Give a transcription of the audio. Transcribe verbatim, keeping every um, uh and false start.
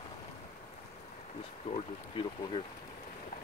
Just gorgeous, beautiful here.